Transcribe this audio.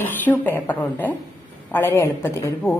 Tissue paper കൊണ്ട് വളരെ എളുപ്പത്തിൽ ഒരു പൂ.